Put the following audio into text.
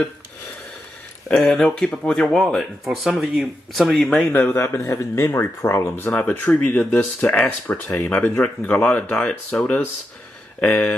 And it'll keep up with your wallet. And for some of you may know that I've been having memory problems, and I've attributed this to aspartame. I've been drinking a lot of diet sodas, and